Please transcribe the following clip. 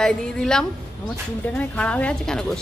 দিয়ে দিলাম। আমার চুলটা এখানে খাড়া হয়ে আছে কেন গো?